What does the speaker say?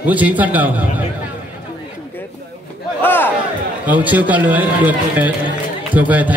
Vũ Chính phát cầu. Cầu chưa qua lưới được thuộc về.